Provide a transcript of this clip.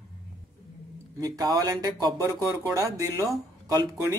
మీకు కావాలంటే కొబ్బరి కూర కూడా దీనిలో కలుపుకొని.